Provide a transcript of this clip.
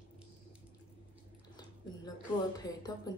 In la pro thei tak a ni.